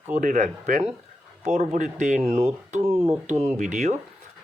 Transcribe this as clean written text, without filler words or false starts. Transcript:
করে রাখবেন পরবর্তীতে নতুন নতুন ভিডিও।